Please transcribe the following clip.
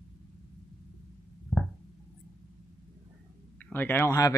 Like, I don't have